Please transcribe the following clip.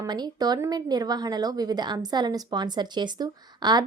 Tournament నిర్వహణలో వివిధ అంశాలను స్పాన్సర్ చేస్తూ.